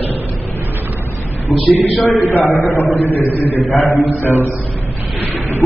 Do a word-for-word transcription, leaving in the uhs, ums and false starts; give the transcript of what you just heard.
এবং সেই বিষয়ে এটা আরেকটা কথা যেটা এসেছে যে bad news sales.